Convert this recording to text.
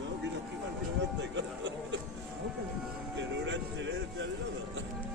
Que no una entereza ni nada.